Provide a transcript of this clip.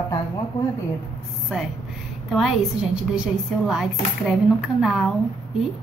Botar alguma coisa dentro. Certo. Então é isso, gente. Deixa aí seu like, se inscreve no canal e...